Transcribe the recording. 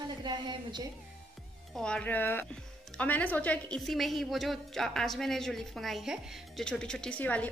लग रहा है मुझे। और मैंने सोचा कि इसी में ही वो जो आज मैंने जो लीफ मंगाई है, जो छोटी छोटी सी वाली।